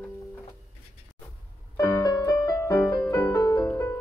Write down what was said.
(no speech)